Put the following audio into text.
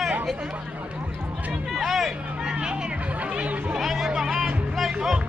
Hey! Hey, behind the plate, up.